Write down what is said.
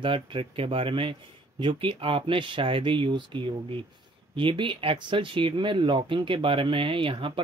Trick के बारे में, जो कि आपने शायद ही यूज़ की होगी। ये भी एक्सेल शीट में लॉकिंग के बारे में है। यहाँ पर।